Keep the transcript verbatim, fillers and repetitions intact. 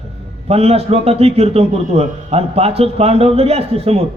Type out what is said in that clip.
पन्नास लोकातही कीर्तन करतो आणि पाचच पांडव जरी असते समोर.